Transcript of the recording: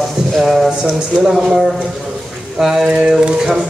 Since Lillehammer, I will come.